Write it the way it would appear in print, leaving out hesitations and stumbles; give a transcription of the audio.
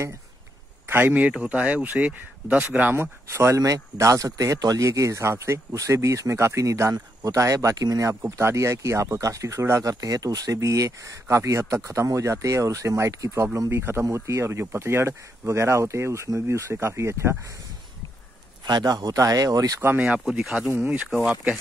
Thimet होता है उसे 10 ग्राम सॉइल में डाल सकते हैं तौलिए के हिसाब से, उससे भी इसमें काफ़ी निदान होता है। बाकी मैंने आपको बता दिया है कि आप कास्टिक सोडा करते हैं तो उससे भी ये काफ़ी हद तक ख़त्म हो जाते हैं और उससे माइट की प्रॉब्लम भी ख़त्म होती है और जो पतझड़ वगैरह होते हैं उसमें भी उससे काफ़ी अच्छा फ़ायदा होता है। और इसका मैं आपको दिखा दूँ, इसको आप कैसे।